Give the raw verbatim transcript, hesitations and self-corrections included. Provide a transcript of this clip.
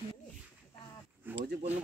भोजु बोल्नु।